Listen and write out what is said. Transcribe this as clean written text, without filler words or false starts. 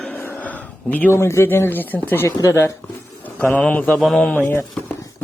Videomu izlediğiniz için teşekkür eder. Kanalımıza abone olmayı,